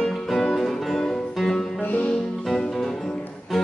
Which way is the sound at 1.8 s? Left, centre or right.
Left.